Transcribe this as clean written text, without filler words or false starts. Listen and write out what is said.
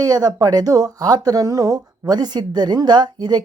ಪಡೆದು ಆತನನ್ನು ವಧಿಸಿದ್ದರಿಂದ ಇದಕ್ಕೆ.